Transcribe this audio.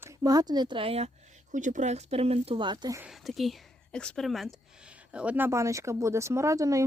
Багато не треба, я хочу проекспериментувати. Такий експеримент. Одна баночка буде смородиною.